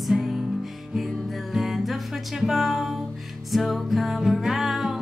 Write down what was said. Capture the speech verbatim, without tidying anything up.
Same in the land of futebol, so come around.